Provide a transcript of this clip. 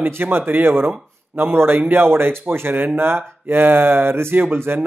நிச்சயமாக தெரிய வரும் நம்மளோட இந்தியாவோட எக்ஸ்போஷர் என்ன, ரிசீவபிள்ஸ் என்ன.